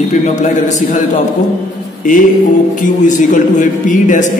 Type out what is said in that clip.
पे मैं अप्लाई करके सिखा देता हूँ आपको। AOQ is equal to है P dash.